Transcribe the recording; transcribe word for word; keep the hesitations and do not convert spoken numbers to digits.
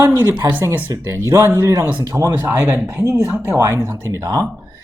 일이 발생했을 때, 이러한 일이라는 것은 경험에서 아이가 있는 패닉 상태가 와 있는 상태입니다.